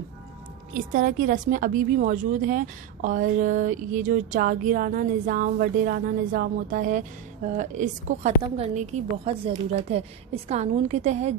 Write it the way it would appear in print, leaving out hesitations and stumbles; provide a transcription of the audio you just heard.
इस तरह की रस्में अभी भी मौजूद हैं और ये जो जागीराना निज़ाम, वडेराना निज़ाम होता है, इसको ख़त्म करने की बहुत ज़रूरत है। इस कानून के तहत।